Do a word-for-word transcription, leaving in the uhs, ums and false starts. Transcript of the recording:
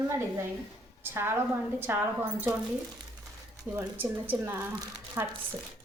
Design చాలా బాగుంది, చాలా బాగుంది చూడండి. ఇవాళ చిన్న చిన్న హట్స్.